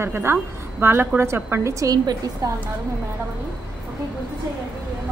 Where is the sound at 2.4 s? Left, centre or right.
Right.